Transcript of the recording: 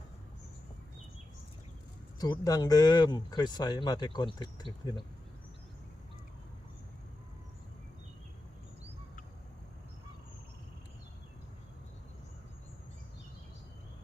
สูตรดั้งเดิมเคยใส่มาแต่ก่อนถึกๆ พี่น้อง